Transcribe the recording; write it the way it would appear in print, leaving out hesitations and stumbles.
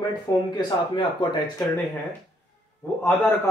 Form के साथ में आपको अटैच करने हैं, वो आधार।